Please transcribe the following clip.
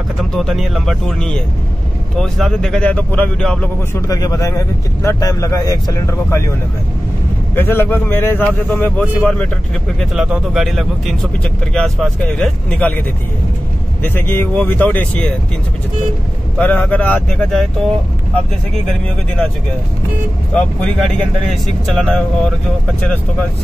खत्म तो होता नहीं है, लंबा टूर नहीं है। तो उस हिसाब से देखा जाए तो पूरा वीडियो आप लोगों को शूट करके बताएंगे कि कितना टाइम लगा एक सिलेंडर को खाली होने में। वैसे लगभग मेरे हिसाब से तो मैं बहुत सी बार मीटर ट्रिप करके चलाता हूँ तो गाड़ी लगभग 375 के आसपास का एवरेज निकाल के देती है, जैसे कि वो विदाउट एसी है 375। पर अगर आज देखा जाए तो अब जैसे कि गर्मियों के दिन आ चुके हैं तो अब पूरी गाड़ी के अंदर एसी चलाना और जो कच्चे रास्तों का।